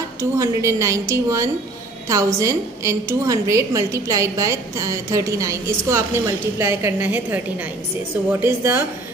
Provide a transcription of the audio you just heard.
291,200 multiplied by 39. इसको आपने multiply करना है 39 से। So what is the